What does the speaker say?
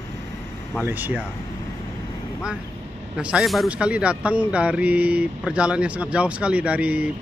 Malaysia. Nah, saya baru sekali datang dari perjalanan yang sangat jauh sekali dari